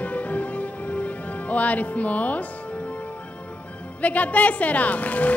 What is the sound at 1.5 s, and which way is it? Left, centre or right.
Music, left.